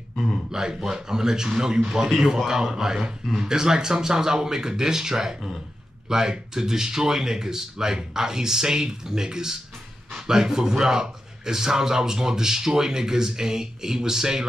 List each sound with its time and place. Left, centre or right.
0.5 s a man's voice: centre